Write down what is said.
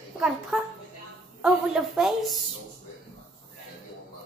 You're gonna put over your face.